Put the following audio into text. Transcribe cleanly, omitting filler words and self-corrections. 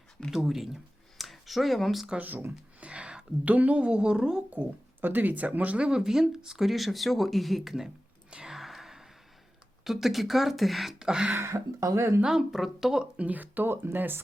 Дурінь. Що я вам скажу? До Нового року, от дивіться, можливо, він, скоріше всього, і гикне. Тут такі карти, але нам про то ніхто не